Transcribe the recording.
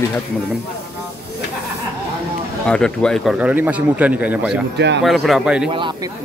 Lihat teman-teman, ada dua ekor. Kalau ini masih muda nih kayaknya Pak ya. Muda. Poel berapa ini? Poel apit.